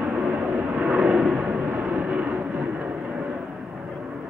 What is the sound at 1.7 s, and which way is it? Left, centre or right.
Vehicle, centre.